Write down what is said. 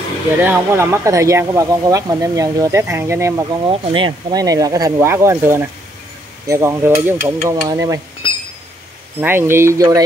Giờ để không có làm mất cái thời gian của bà con cô bác mình, em nhờ Thừa test hàng cho anh em bà con cô bác mình nha. Cái máy này là cái thành quả của anh Thừa nè. Giờ còn Thừa với ông Phụng không à anh em ơi. Nãy Nhi vô đây.